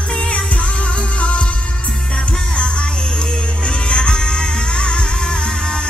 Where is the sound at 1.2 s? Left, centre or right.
Left.